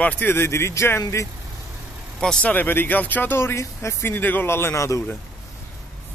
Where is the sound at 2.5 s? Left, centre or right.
Left.